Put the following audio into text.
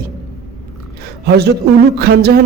Hazrat Ulugh Khanjahan.